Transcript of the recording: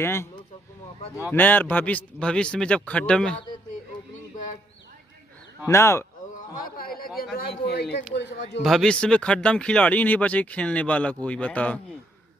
हैं। नहीं यार, भविष्य में जब खड्डा में ना, भविष्य में खड्डा में खिलाड़ी नहीं बचे खेलने वाला कोई, बताओ।